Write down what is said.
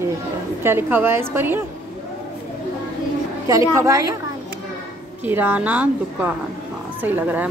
ये क्या लिखा हुआ है इस पर? ये क्या लिखा हुआ है? ये किराना दुकान। हाँ सही लग रहा है।